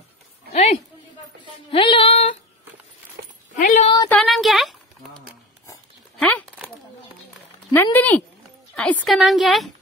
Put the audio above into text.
Hello hello, तुम्हारा नाम क्या है? है नंदिनी। इसका नाम क्या है?